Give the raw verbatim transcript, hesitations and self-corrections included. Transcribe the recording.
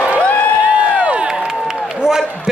What?